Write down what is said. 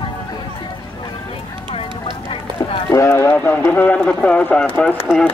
Yeah, well done. Give a round of applause our first clear.